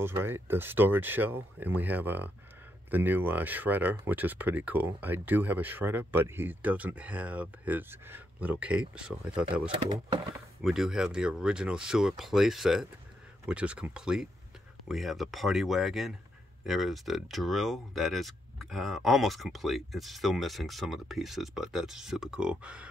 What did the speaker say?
Right, the storage shell, and we have the new shredder, which is pretty cool. I do have a shredder, but he doesn't have his little cape, so I thought that was cool. We do have the original sewer playset, which is complete. We have the party wagon. There is the drill that is almost complete. It's still missing some of the pieces, but that's super cool.